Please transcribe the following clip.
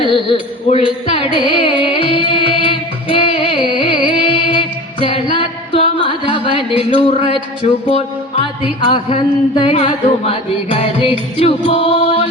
ഉൾത്തടേ ജളത്വമതവനിലുറച്ചുപോൽ അതി അഹന്തയതുമധികരിച്ചു പോൽ.